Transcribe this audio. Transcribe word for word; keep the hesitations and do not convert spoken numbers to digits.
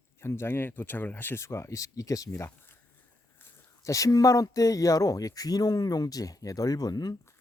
현장에 도착을 하실 수가 있, 겠습니다. 자, 십만 원대 이하로 예, 귀농용지, 예, 넓은